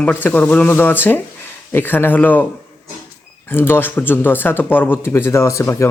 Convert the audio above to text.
Number থেকে কত পর্যন্ত দেওয়া আছে? এখানে হলো 10 পর্যন্ত আছে, আর তো পরবর্তী পেজে দেওয়া আছে বাকি।